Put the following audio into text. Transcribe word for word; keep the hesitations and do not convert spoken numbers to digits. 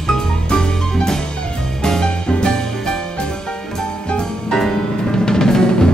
(no speech)